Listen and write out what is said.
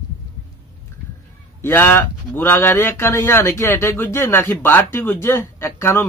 Ya gura gari ekkane yíane ki attack goijjé, naki baátti goijjé, ekkano.